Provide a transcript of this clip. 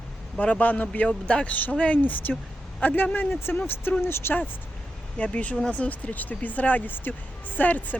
Барабан б'є об дах з шаленістю, а для мене це мов струни щастя. Я біжу назустріч тобі з радістю, серце.